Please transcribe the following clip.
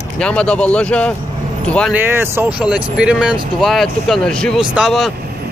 Няма да ви лъжа. Това не е social experiment, това е тук на живо става.